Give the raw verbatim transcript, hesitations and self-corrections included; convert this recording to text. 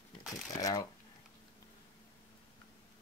Take that out.